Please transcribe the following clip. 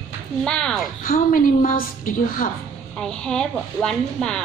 Mouse. How many mouse do you have? I have one mouse.